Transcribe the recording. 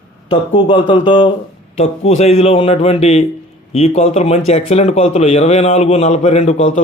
తక్కువ కొలతలతో తక్కువ సైజులో ఉన్నటువంటి ఈ కొలతలు మంచి ఎక్సలెంట్ కొలతలు 24 42 కొలతలు.